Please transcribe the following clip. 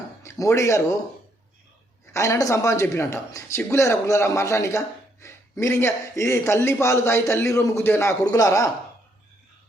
మోడీ గారు ఆయన అంటే సంపాదన చెప్పినట్ట. సిగ్గులేరా కొడుకులారా మాట్లాడిక? మీరు ఇంకా ఇది తల్లి పాలు తాగి తల్లి రొమ్ము గుద్దే నా కొడుకులారా.